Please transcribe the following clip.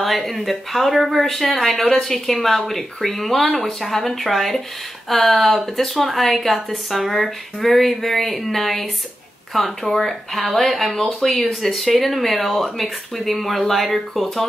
In the powder version. I know that she came out with a cream one, which I haven't tried, but this one I got this summer. Very, very nice contour palette. I mostly use this shade in the middle mixed with the more lighter cool tone.